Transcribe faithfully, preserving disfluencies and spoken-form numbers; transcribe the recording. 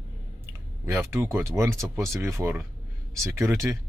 We have two codes. One supposed to be for security.